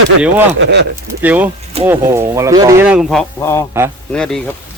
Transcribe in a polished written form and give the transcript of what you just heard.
จิ๋วอ่ะจิ๋วโอ้โหมะละกอ เนื้อดีนะคุณพ่อ ฮะ เนื้อดีครับ